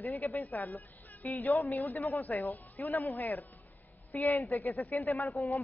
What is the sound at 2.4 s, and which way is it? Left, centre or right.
A woman's voice, left.